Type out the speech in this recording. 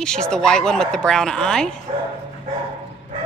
She's the white one with the brown eye.